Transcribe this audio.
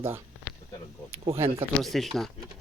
Kuchenka turystyczna.